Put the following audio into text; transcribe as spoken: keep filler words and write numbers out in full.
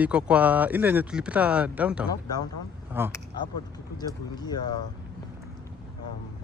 Iko kwa ile yenye tulipita downtown. Not downtown. Ah. Hapo tukikuja kuingia um,